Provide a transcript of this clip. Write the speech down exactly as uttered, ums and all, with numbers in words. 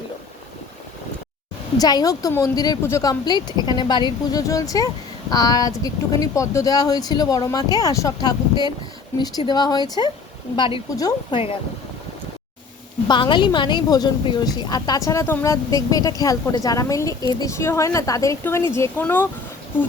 যাই হোক, তো মন্দিরের পুজো কমপ্লিট, এখানে বাড়ির পুজো চলছে। আর আজকে একটুখানি পদ্ম দেওয়া হয়েছিল বড় মাকে, আর সব ঠাকুরদের মিষ্টি দেওয়া হয়েছে। বাড়ির পুজো হয়ে গেল। বাঙালি মানেই ভোজন প্রিয়সী। আর তাছাড়া তোমরা দেখবে এটা খেয়াল করে, যারা মেনলি এদেশীয় হয় না, তাদের একটুখানি যে কোনো।